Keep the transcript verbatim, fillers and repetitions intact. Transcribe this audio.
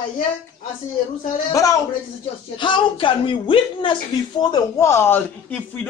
Ye ase Yerusalemu. But how, How can we witness before the world if we